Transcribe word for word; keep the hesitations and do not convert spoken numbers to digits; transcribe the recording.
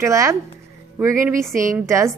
Lab, we're going to be seeing does